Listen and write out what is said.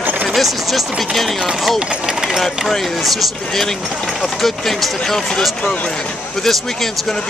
And this is just the beginning, I hope and I pray it's just the beginning of good things to come for this program. But this weekend's going to be